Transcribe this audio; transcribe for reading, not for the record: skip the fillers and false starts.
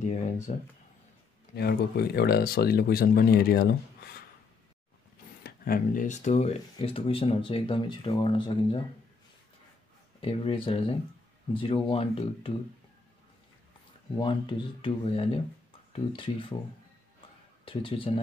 दियो एन्सर। अनि अर्को एउटा सजिलो क्वेसन पनि हेरिहालौँ। हामीले यस्तो यस्तो क्वेसनहरू चाहिँ एकदमै छिटो गर्न सकिन्छ। एभरेजहरू चाहिँ 0 1 2 2 1 2 2 भइहाल्यो, 2 3 4 3 3 चाहिँ।